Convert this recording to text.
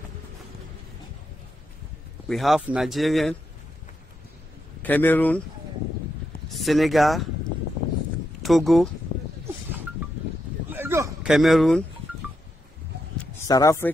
We have Nigerian, Cameroon, Senegal, Togo, Cameroon, South Africa.